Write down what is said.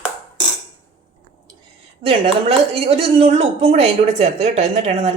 ഇതുണ്ട്, നമ്മൾ ഒരു നുള്ളു ഉപ്പും കൂടെ അതിന്റെ കൂടെ ചേർത്ത് കേട്ടോ. എന്നിട്ടാണ് നല്ല.